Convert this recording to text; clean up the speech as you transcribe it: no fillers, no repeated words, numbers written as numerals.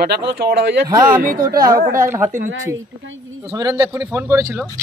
ওটা কত চওড়া হয়ে যাচ্ছে। হ্যাঁ, আমি তো ওটা হাতে নিচ্ছি। তো সমীরণ এক্ষুনি ফোন করেছিল।